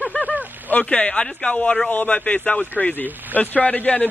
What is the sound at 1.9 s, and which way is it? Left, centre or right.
Speech, left.